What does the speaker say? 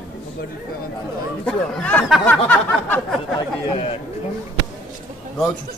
On va lui faire un petit. Non, tu.